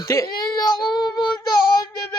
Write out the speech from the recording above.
Hindi. Hindi ako pupunta kasi.